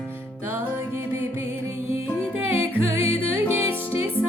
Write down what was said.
Dağ gibi bir yiğide kıydı geçti.